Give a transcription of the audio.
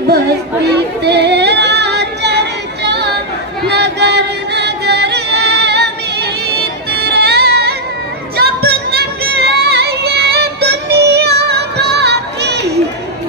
बस्ती तेरा चर्चा नगर नगर है मीत रे, जब तक है ये दुनिया बाकी।